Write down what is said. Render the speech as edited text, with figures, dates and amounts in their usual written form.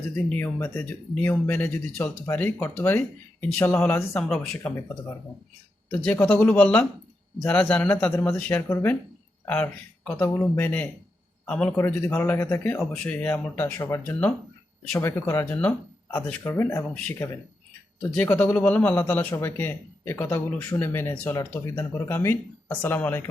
যদি নিয়ম মেনে যদি চলতে পারি, করতে পারি, ইনশাআল্লাহ আজিজ আমরা অবশ্যই কামিয়াব হতে পারবো। তো যে কথাগুলো বললাম, যারা জানে না তাদের মাঝে শেয়ার করবেন, আর কথাগুলো মেনে আমল করে যদি ভালো লাগে থাকে অবশ্যই এই আমলটা সবার জন্য, সবাইকে করার জন্য আদেশ করবেন এবং শিখাবেন। তো যে কথাগুলো বললাম, আল্লাহ তাআলা সবাইকে এই কথাগুলো শুনে মেনে চলার তৌফিক দান করুক, আমিন। আসসালামু আলাইকুম।